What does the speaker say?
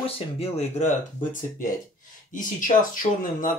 8, белые играют bc5. И сейчас черным надо